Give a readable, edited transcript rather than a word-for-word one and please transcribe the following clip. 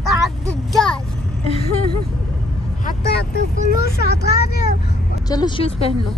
الدجاج. حطيت فلوس أعطاني. चलो शूज पहन लो।